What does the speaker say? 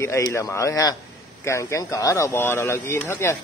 Chữ Y là mở ha. Càng chán cỏ đầu bò đầu là zin hết nha.